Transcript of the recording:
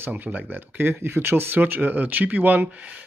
Something like that. Okay, if you just search a cheapy one,